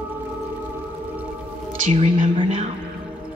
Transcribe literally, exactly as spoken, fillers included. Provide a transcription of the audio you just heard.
Do you remember now?